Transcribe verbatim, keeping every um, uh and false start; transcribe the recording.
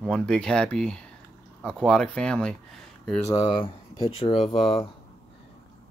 One big happy aquatic family. Here's a picture of uh,